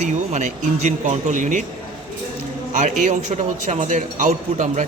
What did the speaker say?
মানে engine control unit. আর এই অংশটা হচ্ছে আমাদের আউটপুট, আমরা।